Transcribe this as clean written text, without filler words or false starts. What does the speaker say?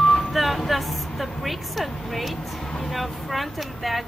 The bricks are great, you know, front and back.